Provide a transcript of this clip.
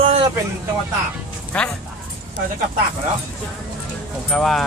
น่าจะเป็นจังหวัดตาก ฮะ เราจะกลับตากกันแล้ว ผมแค่ว่า